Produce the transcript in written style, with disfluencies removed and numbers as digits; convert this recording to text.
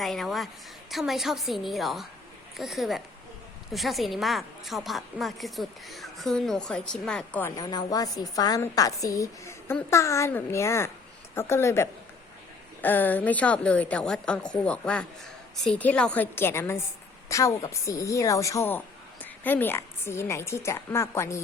นะว่าทำไมชอบสีนี้หรอ ก็คือแบบ หนูชอบสีนี้มาก ชอบมากที่สุด คือหนูเคยคิดมาก่อนแล้วนะว่าสีฟ้ามันตัดสีน้ำตาลแบบเนี้ยแล้วก็เลยแบบ เออไม่ชอบเลย แต่ว่าตอนครูบอกว่า สีที่เราเคยเกลียดอะมันเท่ากับสีที่เราชอบ ไม่มีสีไหนที่จะมากกว่านี้